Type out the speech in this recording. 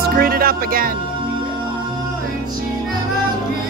Screwed it up again.